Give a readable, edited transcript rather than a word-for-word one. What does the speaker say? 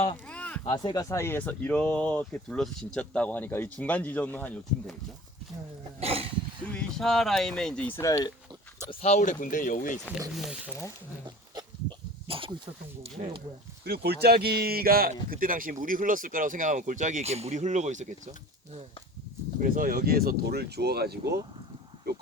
아세가 사이에서 이렇게 둘러서 진쳤다고 하니까 이 중간 지점은 한 요쯤 되겠죠. 그리고 이 샤라임에 이제 이스라엘 사울의 군대 여후에 있었어요. 위에서 막고 있었던 거고. 네. 요거야. 그리고 골짜기가 그때 당시 물이 흘렀을 거라고 생각하면 골짜기 이렇게 물이 흐르고 있었겠죠. 네. 그래서 여기에서 돌을 주워 가지고 요.